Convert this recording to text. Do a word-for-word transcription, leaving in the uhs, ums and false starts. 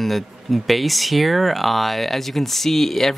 The base here, uh, as you can see, every